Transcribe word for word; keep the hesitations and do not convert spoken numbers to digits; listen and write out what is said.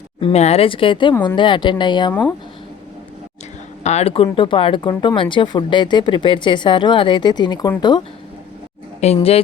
మ్యారేజ్కి అయితే ముందే అటెండ్ అయ్యాము. ఆడుకుంటూ పాడుకుంటూ మంచిగా ఫుడ్ అయితే ప్రిపేర్ చేశారు. అదైతే తినుకుంటూ ఎంజాయ్.